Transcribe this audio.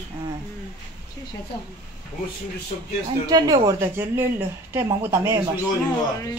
སྒོར་མོ་38། ཨ་ནི་སྐྲ་གློད་བོར་ད་ཅེ་གློད་གློད་སྐྲ་མང་པོ་བསྡམས་ཡོད་མ་རེད།